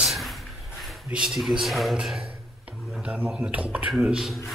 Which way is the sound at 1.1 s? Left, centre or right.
Centre.